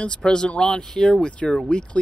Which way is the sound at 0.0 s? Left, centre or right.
Centre.